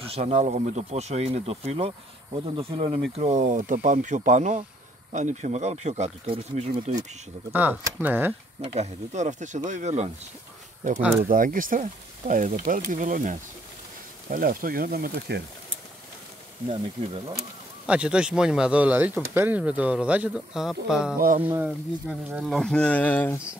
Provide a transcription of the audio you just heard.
Ανάλογα με το πόσο είναι το φύλλο. Όταν το φύλλο είναι μικρό τα πάμε πιο πάνω, αν είναι πιο μεγάλο πιο κάτω. Το ρυθμίζουμε το ύψος εδώ, Α, ναι. Να κάθεται. Τώρα αυτές εδώ οι βελόνες. Έχουν εδώ τα άγκιστρα, πάει εδώ πέρα τη βελονιάς. Παλιά αυτό γινόταν με το χέρι. Μια μικρή βελόνα. Α, και το έχεις μόνιμα εδώ, δηλαδή το παίρνεις με το ροδάκι του. Απα. Πάμε, βγήκαν οι βελόνες.